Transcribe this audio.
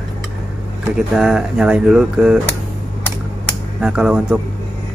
Oke, kita nyalain dulu ke. Nah, kalau untuk